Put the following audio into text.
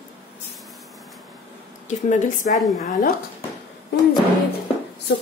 كيف ما قلت 7 المعالق، ونزيد.